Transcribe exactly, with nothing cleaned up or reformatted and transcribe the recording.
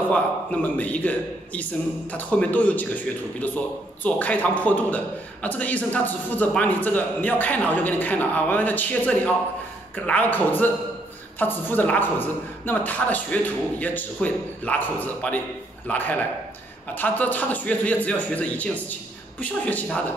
话，那么每一个医生他后面都有几个学徒，比如说做开膛破肚的啊，这个医生他只负责把你这个你要开哪我就给你开哪啊，我要切这里啊，拉个口子，他只负责拉口子，那么他的学徒也只会拉口子把你拉开来啊，他这他的学徒也只要学这一件事情，不需要学其他的。